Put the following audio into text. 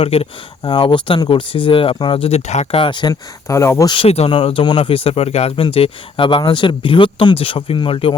পার্কের অবস্থান করছি। যে আপনারা যদি ঢাকা আসেন তাহলে অবশ্যই যমুনা ফিউচার পার্কে আসবেন, যে বাংলাদেশের বৃহত্তম যে শপিং মলটি।